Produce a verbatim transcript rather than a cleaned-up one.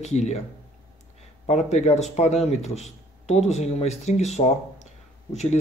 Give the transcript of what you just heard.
Quilha. Para pegar os parâmetros todos em uma string só,